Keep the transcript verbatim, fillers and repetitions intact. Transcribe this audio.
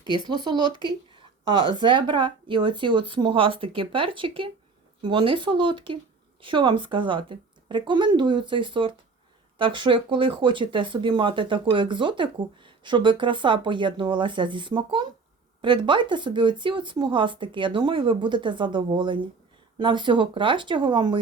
Кисло-солодкий, а зебра і оці от смугастики перчики, вони солодкі. Що вам сказати? Рекомендую цей сорт. Так що, як коли хочете собі мати таку екзотику, щоб краса поєднувалася зі смаком, придбайте собі оці от смугастики. Я думаю, ви будете задоволені. На всього кращого вам, мої.